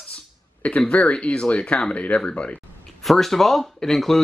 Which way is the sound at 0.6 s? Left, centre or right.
Left.